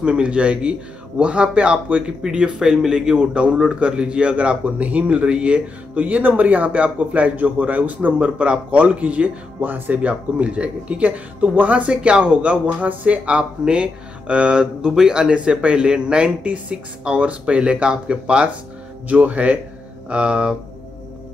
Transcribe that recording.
में मिल जाएगी। वहाँ पे आपको एक PDF file मिलेगी, वो डाउनलोड कर लीजिए। अगर आपको नहीं मिल रही है तो ये नंबर यहाँ पे आपको फ्लैश जो हो रहा है उस नंबर पर आप कॉल कीजिए, वहाँ से भी आपको मिल जाएगी, ठीक है। तो वहाँ से क्या होगा, वहाँ से आपने दुबई आने से पहले 96 आवर्स पहले का आपके पास जो है।